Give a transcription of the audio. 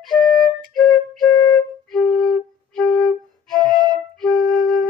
(no speech)